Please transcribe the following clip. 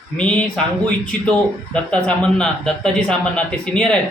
मी सांगू इच्छितो दत्ता सामंतना, दत्ताजी सामंतना, ते सिनियर आहेत.